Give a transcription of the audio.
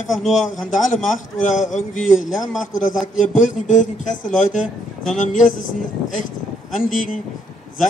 Einfach nur Randale macht oder irgendwie Lärm macht oder sagt, ihr bösen, bösen Presseleute, sondern mir ist es ein echt Anliegen,